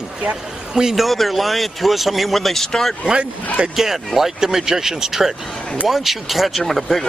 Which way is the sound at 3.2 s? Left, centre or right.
Right.